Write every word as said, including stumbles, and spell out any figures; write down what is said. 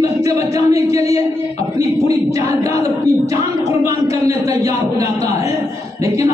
से बचाने के लिए अपनी पूरी जायदाद, अपनी जान कुर्बान करने तैयार हो जाता है, लेकिन।